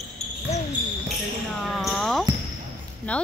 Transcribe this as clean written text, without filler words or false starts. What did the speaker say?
No. No.